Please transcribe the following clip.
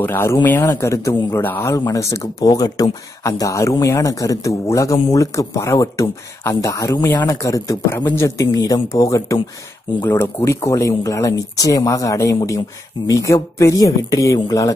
ஒரு அருமையான கருத்து உங்களோட ஆள் மனசுக்கு போகட்டும். அந்த அருமையான கருத்து உலகம் முழுக்க பரவட்டும். அந்த அருமையான கருத்து பிரபஞ்சத்தின் இடம் போகட்டும். உங்களோட குறிக்கோளை உங்களால நிச்சயமாக அடைய முடியும். மிகப்பெரிய வெற்றியை உங்களால.